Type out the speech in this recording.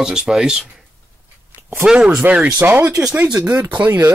Space. Floor is very solid, just needs a good clean up.